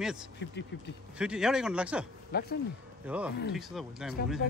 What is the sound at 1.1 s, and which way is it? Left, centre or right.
Speech, centre.